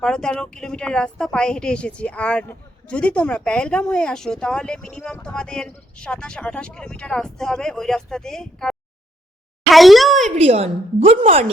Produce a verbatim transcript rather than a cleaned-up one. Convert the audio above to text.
বারো তেরো কিলোমিটার রাস্তা পায়ে হেঁটে এসেছি। আর যদি তোমরা পেহেলগাম হয়ে আসো, তাহলে মিনিমাম তোমাদের সাতাশ আঠাশ কিলোমিটার আসতে হবে ওই রাস্তা দিয়ে। Hello everyone, good morning.